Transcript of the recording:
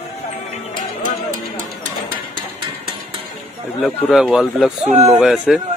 এইবিলাক পুৰা ৱালবিলাক চূণ লগাই আছে।